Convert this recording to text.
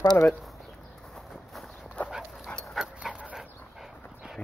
Front of it.